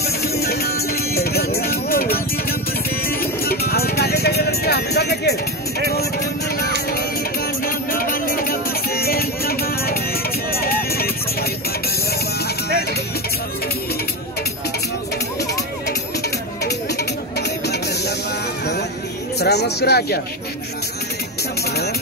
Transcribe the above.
थोड़ा मुस्कुरा क्या?